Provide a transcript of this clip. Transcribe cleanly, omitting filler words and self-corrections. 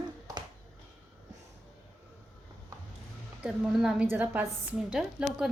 तर म्हणून आम्ही जरा 5 मिनटं लवकर.